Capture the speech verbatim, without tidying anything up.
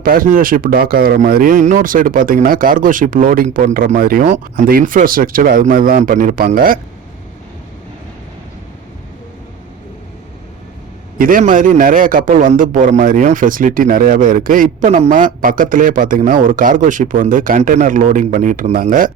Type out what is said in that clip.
Passenger ship talk ஆகிற மாதிரியும், இன்னொரு சைடு பார்த்தீங்கன்னா cargo ship loading பண்ணுற மாதிரியும் அந்த இன்ஃப்ராஸ்ட்ரக்சர் அது மாதிரி தான் பண்ணியிருப்பாங்க. இதே மாதிரி நிறைய கப்பல் வந்து போகிற மாதிரியும் ஃபெசிலிட்டி நிறையாவே இருக்குது. இப்போ நம்ம பக்கத்துலேயே பார்த்தீங்கன்னா ஒரு கார்கோ ஷிப் வந்து கண்டெய்னர் லோடிங் பண்ணிட்டு இருந்தாங்க.